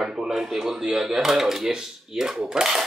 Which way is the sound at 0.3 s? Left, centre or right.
Centre.